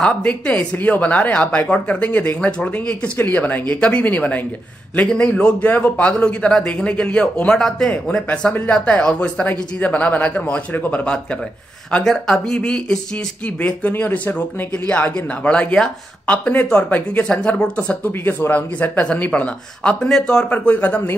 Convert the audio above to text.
आप देखते हैं इसलिए वो बना रहे हैं, आप बाइकआउट कर देंगे, देखना छोड़ देंगे, किसके लिए बनाएंगे? कभी भी नहीं बनाएंगे। लेकिन नहीं, लोग जो है वो पागलों की तरह देखने के लिए उमड़ आते हैं, उन्हें पैसा मिल जाता है और वो इस तरह की चीजें बना बनाकर मुआशरे को बर्बाद कर रहे हैं। अगर अभी भी इस चीज की बेखनी और इसे रोकने के लिए आगे ना बढ़ा गया अपने तौर पर, क्योंकि सेंसर बोर्ड तो सत्तू पी के सो रहा है, उनकी सेहत पर असर नहीं पड़ना, अपने तौर पर कोई कदम नहीं।